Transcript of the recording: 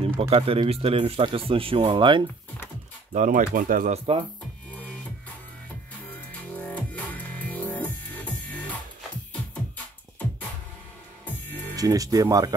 Din păcate revistele nu știu dacă sunt și online, dar nu mai contează asta. Cine știe marca.